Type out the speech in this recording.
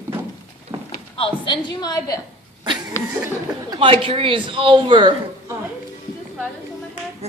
I'll send you my bill. My career is over. What is this lettuce on my head?